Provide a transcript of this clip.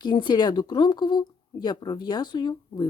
В кінці ряду кромкову я пров'язую.